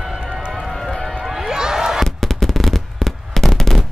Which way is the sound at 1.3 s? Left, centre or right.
Centre.